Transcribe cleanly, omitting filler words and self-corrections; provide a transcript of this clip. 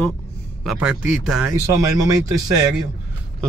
La partita, insomma, il momento è serio. Non